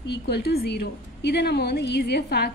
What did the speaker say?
equal to 0. இதை நம்ம வந்து ஈஸியாக ஃபேக்டர்.